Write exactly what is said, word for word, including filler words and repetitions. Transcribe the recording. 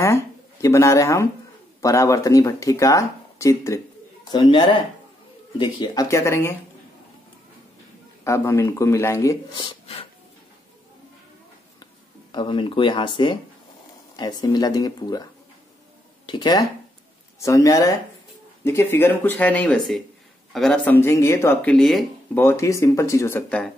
हैं, ये बना रहे हैं हम परावर्तनी भट्टी का चित्र। समझ में आ रहा है? देखिए अब क्या करेंगे, अब हम इनको मिलाएंगे। अब हम इनको यहां से ऐसे मिला देंगे पूरा, ठीक है। समझ में आ रहा है? देखिए फिगर में कुछ है नहीं, वैसे अगर आप समझेंगे तो आपके लिए बहुत ही सिंपल चीज हो सकता है।